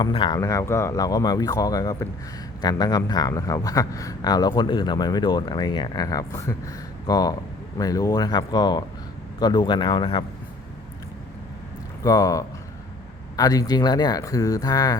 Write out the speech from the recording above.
ำถามนะครับ ก็เราก็มาวิเคราะห์กันก็เป็นการตั้งคำถามนะครับ ว่าอ้าวแล้วคนอื่นทำไมไม่โดนอะไรเงี้ยนะครับ ก็ไม่รู้นะครับ ก็ดูกันเอานะครับ ก็ เอาจริง ๆ แล้วเนี่ยคือถ้า